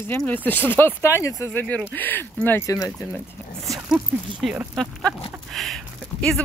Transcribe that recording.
Землю, если что-то останется, заберу. Нате, нате, нате. Гера. Из